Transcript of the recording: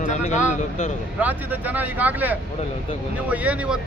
ರಾಜ್ಯದ ಜನ ಈಗಾಗಲೇ ನೀವು ಏನಿವತ್ತು.